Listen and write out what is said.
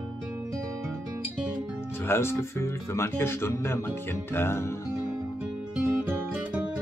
Zu Haus gefühlt für manche Stunde, manchen Tag.